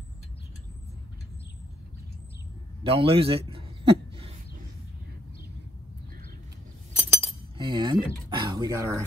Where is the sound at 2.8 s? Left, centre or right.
Right.